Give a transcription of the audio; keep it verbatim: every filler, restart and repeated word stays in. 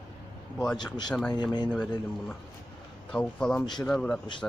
Bu acıkmış, hemen yemeğini verelim buna. Tavuk falan bir şeyler bırakmışlar.